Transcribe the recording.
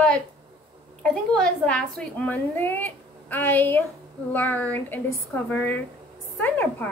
But I think it was last week, Monday, I learned and discovered Center.